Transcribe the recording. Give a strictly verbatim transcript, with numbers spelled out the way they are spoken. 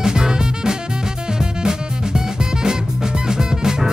(no speech)